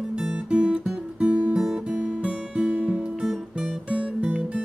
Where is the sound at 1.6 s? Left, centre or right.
Centre.